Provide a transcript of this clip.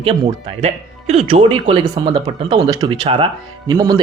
ಮೂಡ್ತಾ ಇದೆ. ಇದು ಜೋಡಿ ಕೊಲೆಗೆ ಸಂಬಂಧಪಟ್ಟಂತ ಒಂದಷ್ಟು ವಿಚಾರ ನಿಮ್ಮ ಮುಂದೆ.